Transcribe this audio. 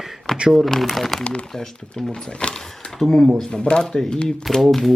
І чорний бачу є теж, то тому можна брати і пробувати.